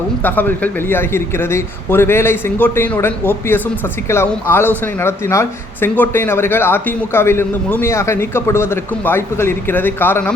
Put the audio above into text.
தகவல்கள் வெளியாகி இருக்கிறது. ஒருவேளை செங்கோட்டையனுடன் ஓபிஎஸும் சசிகலாவும் ஆலோசனை நடத்தினால் செங்கோட்டையன் அவர்கள் அதிமுகவிலிருந்து முழுமையாக நீக்கப்படுவதற்கும் வாய்ப்புகள் இருக்கிறது. காரணம்,